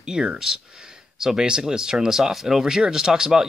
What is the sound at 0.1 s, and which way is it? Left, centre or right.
Speech, right.